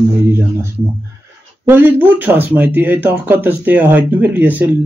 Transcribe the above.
Մեր իրան ասում է։ Բայց այդ ո՞նց ասում է, այդ աղքատը ստե է հայտնվել, ես էլ։